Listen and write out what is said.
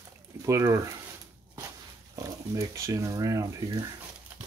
Put our mix in around here.